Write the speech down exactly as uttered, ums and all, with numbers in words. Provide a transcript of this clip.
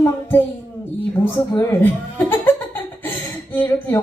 망태인 이 모습을 이렇게.